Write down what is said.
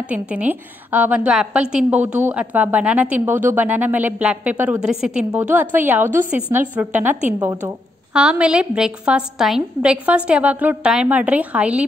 ತಿಂತೀನಿ. ಒಂದು ಆ್ಯಪಲ್ ತಿನ್ಬೋದು ಅಥವಾ ಬನಾನ ತಿನ್ಬೋದು. ಬನಾನ ಮೇಲೆ ಬ್ಲ್ಯಾಕ್ ಪೆಪ್ಪರ್ ಉದುರಿಸಿ ತಿನ್ಬೋದು ಅಥವಾ ಯಾವುದೂ ಸೀಸನಲ್ ಫ್ರೂಟನ್ನು ತಿನ್ಬೋದು. ಆಮೇಲೆ breakfast time. Breakfast ಯಾವಾಗಲೂ ಟ್ರೈ ಮಾಡಿರಿ ಹೈಲಿ.